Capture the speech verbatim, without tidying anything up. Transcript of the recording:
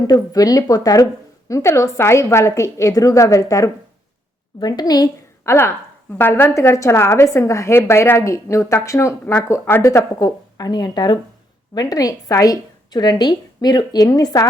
వెళ్ళిపోతారు. ఇంతలో సాయి వాళ్ళకి ఎదురుగా వెళ్తారు. వెంటనే అలా బల్వంత్ గారు చాలా ఆవేశంగా, హే బైరాగి, నువ్వు తక్షణం నాకు అడ్డు తప్పుకో అని అంటారు. వెంటనే సాయి, చూడండి, మీరు ఎన్నిసార్లు.